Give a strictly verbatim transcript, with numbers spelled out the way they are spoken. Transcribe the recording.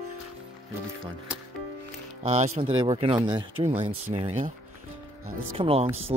It'll be fun. Uh, I spent the day working on the Dreamland scenario. Uh, it's coming along slowly.